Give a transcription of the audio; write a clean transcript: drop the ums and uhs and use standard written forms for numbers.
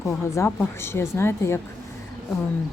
Запах ще, знаєте, як.